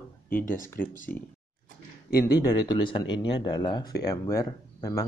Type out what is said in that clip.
di deskripsi. Inti dari tulisan ini adalah VMware memang